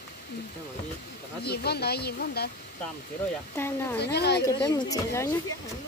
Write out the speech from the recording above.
Gì vâng đó, gì vâng đó. Ta nó chỉ biết một chị rồi nhá.